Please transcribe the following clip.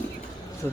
So.